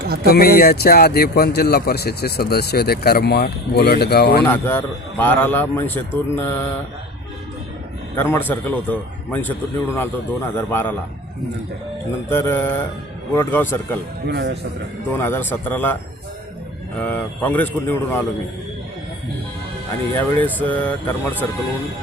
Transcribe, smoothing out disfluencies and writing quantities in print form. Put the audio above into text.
तुम्ही याच्या आधी पण जिल्हा परिषदचे सदस्य होते, करमाड, गोलटगाव. 2012ला मनसेतून, करमाड सर्कल होतं, मनसेतून निवडून आलो 2012ला. नंतर गोलटगाव सर्कल 2017ला काँग्रेसकडून निवडून आलो मी आणि यावेळेस करमाड सर्कलहून.